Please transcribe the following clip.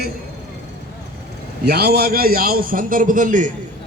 ಯಾವಾಗ ಯಾವ ಸಂದರ್ಭದಲ್ಲಿ.